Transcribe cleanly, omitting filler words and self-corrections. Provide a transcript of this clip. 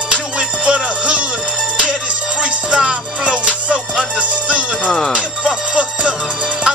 Do it for the hood. Get his freestyle flow so understood. If I fuck up, I